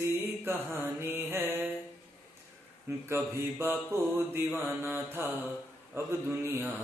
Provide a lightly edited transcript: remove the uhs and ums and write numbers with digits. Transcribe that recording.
कहानी है। कभी बापू दीवाना था, अब दुनिया।